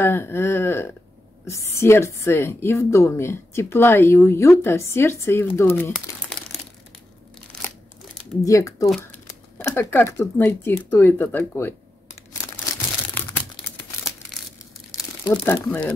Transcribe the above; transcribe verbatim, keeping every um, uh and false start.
Э, в сердце и в доме. Тепла и уюта в сердце и в доме. Где кто? Как тут найти, кто это такой? Вот так, наверное.